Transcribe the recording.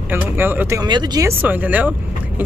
Eu tenho medo disso, entendeu?